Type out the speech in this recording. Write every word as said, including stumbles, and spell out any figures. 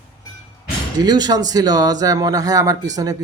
Dilution ছিল যে মনে হয় আমার পিছনে।